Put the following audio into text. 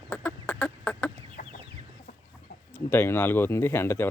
Time 4 అవుతుంది. ఎండ తీవ్ర.